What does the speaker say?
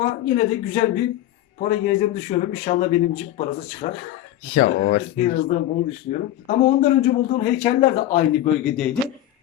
Ama yine de güzel bir para geleceğini düşünüyorum. İnşallah benim cip parası çıkar. Ya o. En azından bunu düşünüyorum. Ama ondan önce bulduğum heykeller de aynı bölgedeydi.